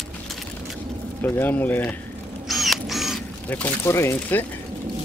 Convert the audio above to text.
Togliamo le concorrenze.